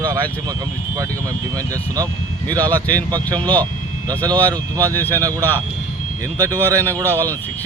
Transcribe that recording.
Rayalaseema communist పార్టీగా మేము demand చేస్తున్నాం. మీరు అలా చేయని పక్షంలో దశల వారి ఉద్యమాలు చేసైనా కూడా ఎంతటి వారైనా కూడా వాళ్ళని.